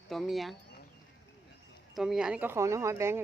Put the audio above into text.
ตัวเมีย ตัวเมีย อันนี้ก็ของนายฮ้อยแบงค์